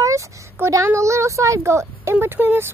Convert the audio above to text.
Go down the little slide, go in between the